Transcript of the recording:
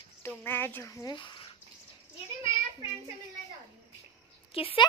तो मैं जो हूँ दीदी, मैं फ्रेंड से मिलने जा रही हूँ। किससे?